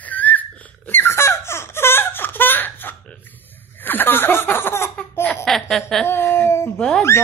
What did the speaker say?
बहुत।